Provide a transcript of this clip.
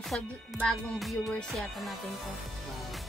Sa bagong viewers yata natin to.